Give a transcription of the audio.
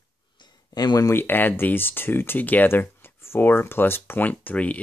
And when we add these two together, 4 plus 0.3